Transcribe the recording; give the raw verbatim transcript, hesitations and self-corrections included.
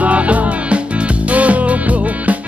Ah, ah, oh, oh.